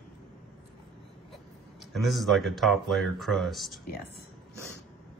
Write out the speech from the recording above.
And this is like a top layer crust. Yes.